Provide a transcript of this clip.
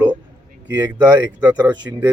की एकदा एकनाथराव शिंदे.